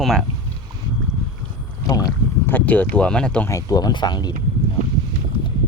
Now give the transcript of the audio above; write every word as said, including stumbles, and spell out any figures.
มาก ต้องถ้าเจอตัวมันนะต้องให้ตัวมันฝังดินนะครับ